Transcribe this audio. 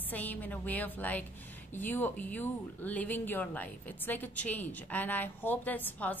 Same in a way of like you living your life. It's like a change, and I hope that's positive.